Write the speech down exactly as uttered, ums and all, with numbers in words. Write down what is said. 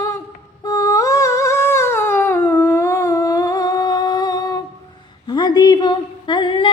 ఓ, అదివో అల్ల.